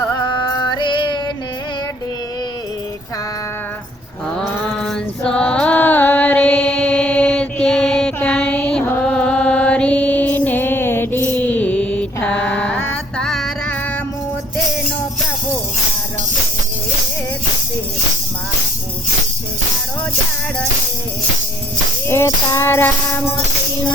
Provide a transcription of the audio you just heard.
હરીને દીઠા. હંસ રે તે કઈ હરીને દીઠા. તારા મોતીનો પ્રભુ હાર પહેરે, તુલસી વનમાં પૂજે છે ઝાડો ઝાડ રે. એ તારા મોતી.